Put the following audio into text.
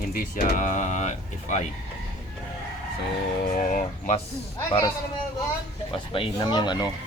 Hindi siya FI. So mas mainam yung ano.